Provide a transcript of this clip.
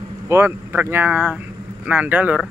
Oh, truknya Nanda lur.